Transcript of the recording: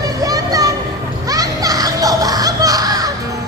Handa ang lumaban!